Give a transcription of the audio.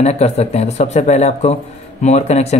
Connect कर सकते हैं। तो सबसे पहले आपको मोर कनेक्शन।